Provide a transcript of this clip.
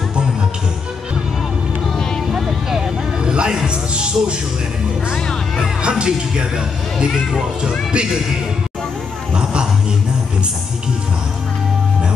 ปกป้องอาณาเขต Lions are social animals. By hunting together, they can go after bigger game. หมาป่าไฮยีน่าเป็นสัตว์ที่ขี้ขลาดแม้